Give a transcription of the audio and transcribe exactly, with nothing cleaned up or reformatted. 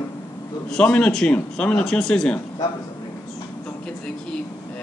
Só um minutinho, só um minutinho vocês entram. Dá, professor? Então quer dizer que.